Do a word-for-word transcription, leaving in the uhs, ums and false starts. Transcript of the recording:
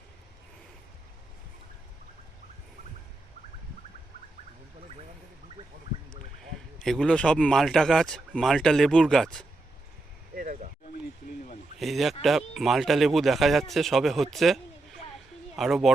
এগুলো সব মালটা গাছ, মালটা লেবুর গাছ। এই যে একটা মালটা লেবু দেখা যাচ্ছে, সবে হচ্ছে, আরও বড়।